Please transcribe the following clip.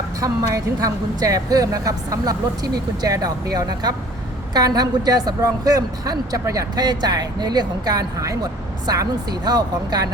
ทำไมถึงทำกุญแจเพิ่มนะครับสำหรับรถที่มีกุญแจดอกเดียวนะครับ การทำกุญแจสำรองเพิ่มท่านจะประหยัดค่าใช้จ่ายในเรื่องของการหายหมด 3-4 เท่าของการ